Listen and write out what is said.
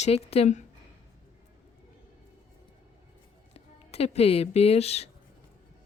Çektim. Tepeye bir.